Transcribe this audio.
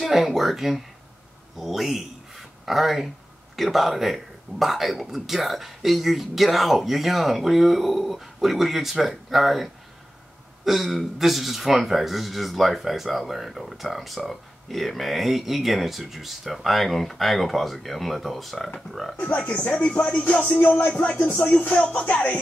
Shit ain't working. Leave. All right? Get up out of there. Bye. Get out. You get out. You're young. What do you expect? All right. This is just fun facts. This is just life facts I learned over time. So yeah, man, he getting into juicy stuff. I ain't gonna pause again. I'm gonna let the whole side ride. Like, is everybody else in your life like them, so you feel fuck out of here.